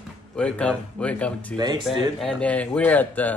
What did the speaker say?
Welcome, welcome to Japan. Thanks, Dude. And then we're at the